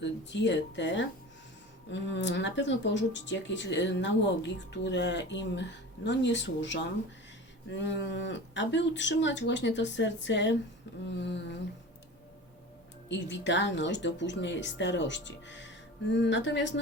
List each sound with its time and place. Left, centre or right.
0.0 s a woman's voice: left
13.1 s a woman's voice: left